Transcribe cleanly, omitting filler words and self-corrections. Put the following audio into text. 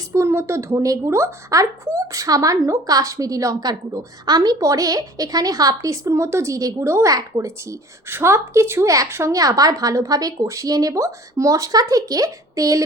Spoon মতো ধনে গুঁড়ো আর খুব সামান্য কাশ্মীরি লঙ্কার গুঁড়ো। আমি পরে এখানে হাফ টিস্পুন মতো জিরে গুঁড়োও অ্যাড করেছি। সব কিছু একসঙ্গে আবার ভালোভাবে কষিয়ে নেব। মশলা থেকে তেল।